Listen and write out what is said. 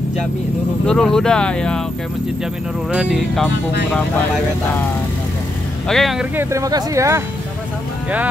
Jami Nurul Huda ya. Oke, Masjid Jami Nurul Huda di Kampung Rambai Wetan. Oke, Kang Riki, terima kasih ya. Sama-sama. Ya.